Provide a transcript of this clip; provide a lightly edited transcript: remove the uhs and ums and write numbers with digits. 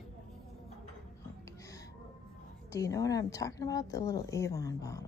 Do you know what I'm talking about? The little Avon bottle.